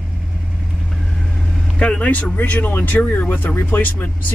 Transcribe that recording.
Got a nice original interior with a replacement